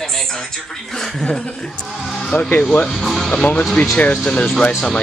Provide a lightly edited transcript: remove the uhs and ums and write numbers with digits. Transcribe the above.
Okay, what? A moment to be cherished and there's rice on my